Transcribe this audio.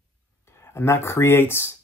And that creates